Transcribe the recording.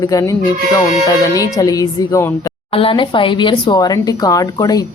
కానీ నీట్గా ఉంటుందని, చాలా ఈజీగా ఉంటుంది. అలానే 5 years warranty card కూడా.